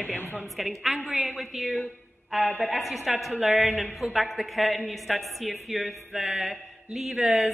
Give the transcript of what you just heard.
Maybe Enform's getting angry with you. But as you start to learn and pull back the curtain, you start to see a few of the levers.